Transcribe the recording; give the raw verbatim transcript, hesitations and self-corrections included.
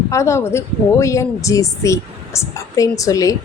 அதாவது ஓஎன்ஜிசி அப்படின்னு சொல்லி.